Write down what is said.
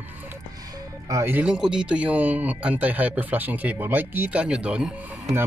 Ililink ko dito yung anti-hyperflashing cable. Makikita nyo doon na